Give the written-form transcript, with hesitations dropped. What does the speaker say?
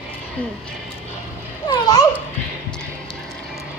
Ừ.